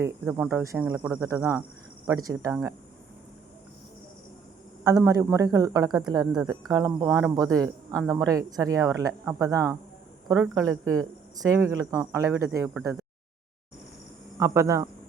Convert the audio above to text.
இது போன்ற விஷயங்களை கொடுத்துட்டு தான் படிச்சுக்கிட்டாங்க. அது மாதிரி முறைகள் வழக்கத்தில் இருந்தது. காலம் மாறும்போது அந்த முறை சரியாக வரல. அப்போ தான் பொருட்களுக்கு சேவைகளுக்கும் அளவீடு தேவைப்பட்டது. அப்போ தான்.